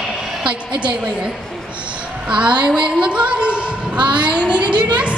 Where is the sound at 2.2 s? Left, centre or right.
Right.